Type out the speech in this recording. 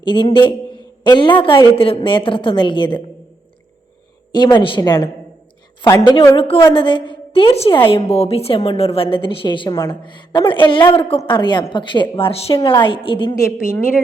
ഇതിന്റെ എല്ലാ കാര്യത്തിലും നേതൃത്വം നൽകിയത് ഈ മനുഷ്യനാണ്. ഫണ്ടിന് ഒഴുക്ക് വന്നത് തീർച്ചയായും ബോബി ചെമ്മണ്ണൂർ വന്നതിന് ശേഷമാണ്. നമ്മൾ എല്ലാവർക്കും അറിയാം. പക്ഷേ വർഷങ്ങളായി ഇതിന്റെ പിന്നിലുള്ള